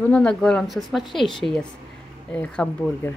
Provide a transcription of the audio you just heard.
Na gorąco smaczniejszy jest hamburger.